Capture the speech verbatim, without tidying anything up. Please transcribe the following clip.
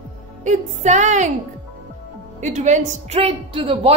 It sank! It went straight to the bottom.